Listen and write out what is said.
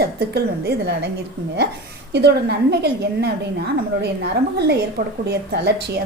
சத்துக்கள் வந்து இதில் அடங்கியிருக்குங்க. இதோட நன்மைகள் என்ன அப்படின்னா, நம்மளுடைய நரம்புகளில் ஏற்படக்கூடிய தளர்ச்சி,